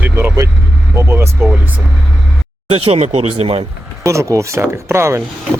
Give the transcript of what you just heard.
Потрібно робити обов'язково лісом. Для чого ми кору знімаємо? Жуков всяких, правильно.